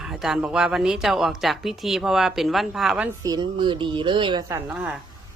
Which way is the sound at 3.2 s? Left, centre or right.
Centre.